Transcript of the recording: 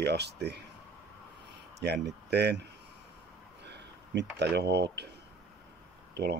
Asti jännitteen mittajohot. Tuolla.